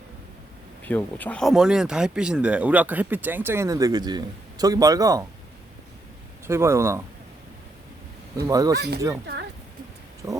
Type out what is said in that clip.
비 오고 저 멀리는 다 햇빛인데 우리 아까 햇빛 쨍쨍했는데 그지? 저기 맑아. 저기 봐, 연아. 여기 맑아 심지어. 저.